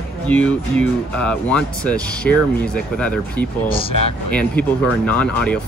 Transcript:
You want to share music with other people, exactly. And people who are non-audio.